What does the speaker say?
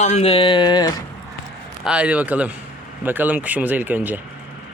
Tamamdır. Haydi bakalım. Bakalım kuşumuza ilk önce.